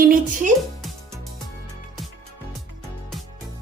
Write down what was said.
নিচ্ছি।